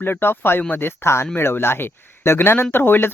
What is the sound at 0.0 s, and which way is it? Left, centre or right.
Speech, left.